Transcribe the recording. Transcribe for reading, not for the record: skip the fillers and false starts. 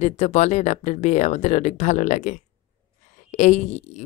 তো বলেন আপনার মেয়ে আমাদের অনেক ভালো লাগে। এই।